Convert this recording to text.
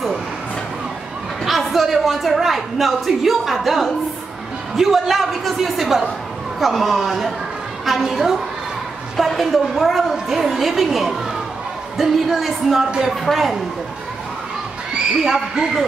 As though they want to write. Now, to you adults, you would laugh because you say, but come on, a needle? But in the world they're living in, the needle is not their friend. We have Google.